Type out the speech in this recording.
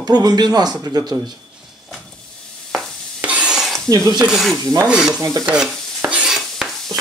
Попробуем без масла приготовить. Нет, ну всякий случай, мало ли, может она такая.